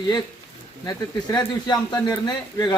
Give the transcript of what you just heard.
एक नाही तर तिसऱ्या दिवशी आमचा निर्णय वेगळा.